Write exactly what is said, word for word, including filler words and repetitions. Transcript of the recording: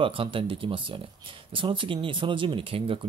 簡単にできますよね。その次にそのジムに見学。